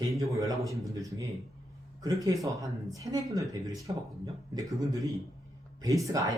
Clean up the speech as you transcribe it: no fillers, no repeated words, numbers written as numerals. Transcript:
개인적으로 연락 오신 분들 중에 그렇게 해서 한 세네 분을 데뷔를 시켜봤거든요. 근데 그분들이 베이스가 아예